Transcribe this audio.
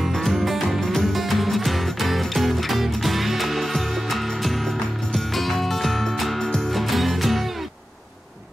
(no speech)